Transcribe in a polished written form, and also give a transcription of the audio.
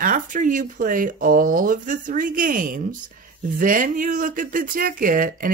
After you play all of the 3 games, then you look at the ticket, and